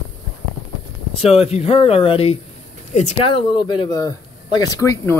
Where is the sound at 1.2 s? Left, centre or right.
Left.